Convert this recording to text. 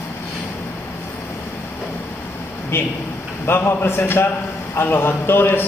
Bien, vamos a presentar a los actores.